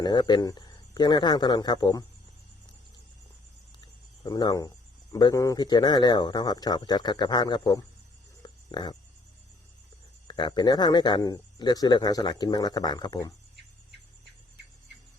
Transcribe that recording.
นอเป็นเพียงแนวทางเท่านั้นครับผม พี่น้องเบิ้งพิจารณาแล้วถ้าความชอบจัดขัดกระพานครับผม นะครับ ก็เป็นแนวทางในการเลือกซื้อเลือกหาสลากกินแบ่งรัฐบาลครับผม